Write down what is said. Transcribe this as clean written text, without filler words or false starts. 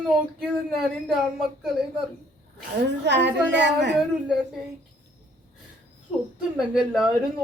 നോക്കിയത് ഞാൻ എന്റെ ആൺമക്കളെ. അത് സാരില്ലാന്ന്. ആരും ഇല്ലാണ്ടേ. സ്വത്തുണ്ടെങ്കിൽ എല്ലാവരും.